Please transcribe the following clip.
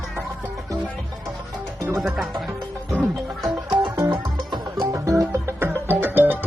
ดูบรรยากาศนะ